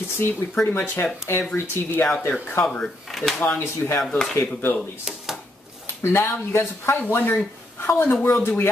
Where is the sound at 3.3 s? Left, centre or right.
Left.